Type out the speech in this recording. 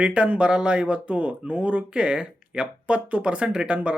Return ಬರಲ್ಲ ಇವತ್ತು. 100ಕ್ಕೆ 70% return ಬರಲ್ಲ.